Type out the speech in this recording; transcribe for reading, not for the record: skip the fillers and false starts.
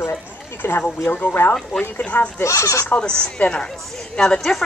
It. You can have a wheel go round, or you can have this. This is called a spinner. Now the difference.